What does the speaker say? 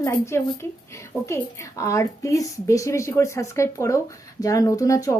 লাগছে আমাকে? ওকে, আর প্লিজ বেশি বেশি করে সাবস্ক্রাইব করো যারা নতুন আছো।